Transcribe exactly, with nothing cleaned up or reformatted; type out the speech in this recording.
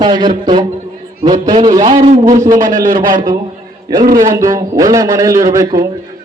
ಆಗಿರುತ್ತೋ. ಇವತ್ತೇನು ಯಾರು ಗುಡಿಸಲು ಮನೆಯಲ್ಲಿ ಇರಬಾರ್ದು, ಎಲ್ಲರೂ ಒಂದು ಒಳ್ಳೆ ಮನೆಯಲ್ಲಿ ಇರಬೇಕು.